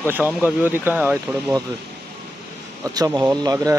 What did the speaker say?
तो शाम का व्यू दिखाएं, आज थोड़े बहुत अच्छा माहौल लग रहा है।